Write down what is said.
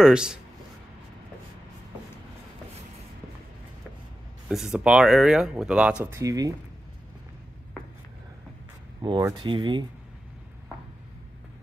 First, this is the bar area with lots of TV. More TV.